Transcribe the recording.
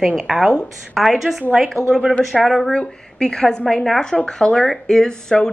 Out. I just like a little bit of a shadow root because my natural color is so